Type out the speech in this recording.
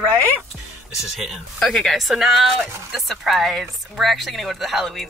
Right? This is hitting. Okay guys, so now the surprise. We're actually gonna go to the Halloween